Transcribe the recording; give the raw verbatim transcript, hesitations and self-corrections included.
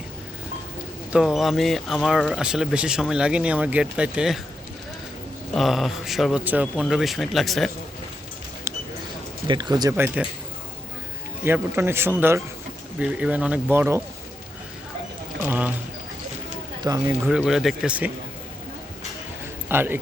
তো আমি আমার আসলে বেশি সময় লাগেনি আমার গেট পাইতে, সর্বোচ্চ পনেরো বিশ মিনিট লাগছে গেট খুঁজে পাইতে। এয়ারপোর্ট অনেক সুন্দর, ইভেন অনেক বড়। তো আমি ঘুরে ঘুরে দেখতেছি। আর।